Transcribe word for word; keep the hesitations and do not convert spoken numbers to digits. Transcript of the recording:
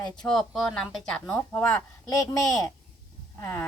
ชอบก็นำไปจัดเนาะเพราะว่าเลขแม่ อ่า